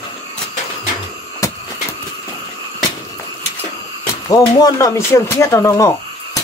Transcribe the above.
ໂອ້ ມ່ວນເນາະ ມີສຽງຂຽດເນາະນ້ອງເນາະ.